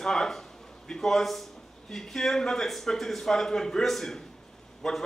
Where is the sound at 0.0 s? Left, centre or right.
Centre.